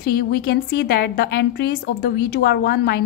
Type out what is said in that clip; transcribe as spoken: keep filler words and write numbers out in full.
three, we can see that the entries of the V two are one minus.